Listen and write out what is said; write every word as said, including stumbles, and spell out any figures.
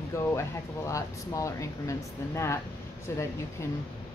Go a heck of a lot smaller increments than that so that you can.